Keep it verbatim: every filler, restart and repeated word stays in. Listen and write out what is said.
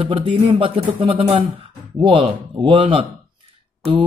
Seperti ini empat ketuk teman-teman. Wall, walnut.